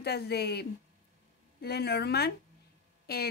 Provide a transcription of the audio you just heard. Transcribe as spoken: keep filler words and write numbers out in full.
De Lenormand.